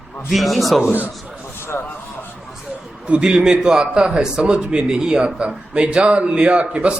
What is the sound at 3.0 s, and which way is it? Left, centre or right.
A man's voice, right.